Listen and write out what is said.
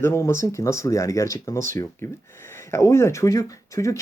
Neden olmasın ki? Nasıl yani? Gerçekten nasıl yok gibi. Ya o yüzden çocuk.